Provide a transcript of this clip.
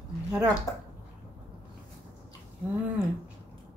Sarap.